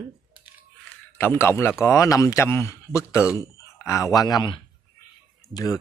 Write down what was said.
Tổng cộng là có 500 bức tượng Quan Âm được.